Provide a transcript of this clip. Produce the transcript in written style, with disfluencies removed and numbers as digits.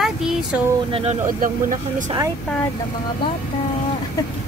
Daddy. So, nanonood lang muna kami sa iPad ng mga bata.